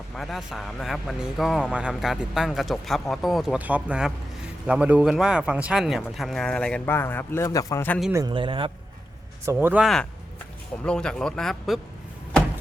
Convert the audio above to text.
มาด้า3นะครับ วันนี้ก็มาทำการติดตั้งกระจกพับออโต้ตัวท็อปนะครับ เรามาดูกันว่าฟังก์ชันเนี่ยมันทำงานอะไรกันบ้างนะครับ เริ่มจากฟังก์ชันที่ 1 เลยนะครับ สมมติว่า ผมลงจากรถนะครับปุ๊บ